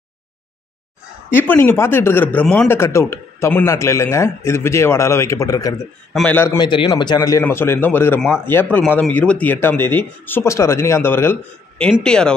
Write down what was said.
இப்போ நீங்கள் பார்த்துக்கிட்டு இருக்கிற பிரம்மாண்ட கட் அவுட் தமிழ்நாட்டில் இல்லைங்க, இது விஜயவாடாவில் வைக்கப்பட்டிருக்கிறது. நம்ம எல்லாருக்குமே தெரியும், நம்ம சேனல்லேயே நம்ம சொல்லியிருந்தோம், வருகிற ஏப்ரல் மாதம் 28ஆம் தேதி சூப்பர் ஸ்டார் ரஜினிகாந்த் அவர்கள் என்டிஆர்.